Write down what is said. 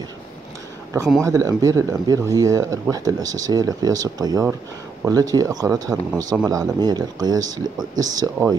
رقم 1 الأمبير. الأمبير هي الوحدة الأساسية لقياس التيار، والتي أقرتها المنظمة العالمية للقياس SI.